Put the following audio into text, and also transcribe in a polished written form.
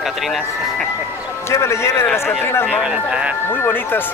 Catrinas. Llévele, llévele las Catrinas, muy bonitas.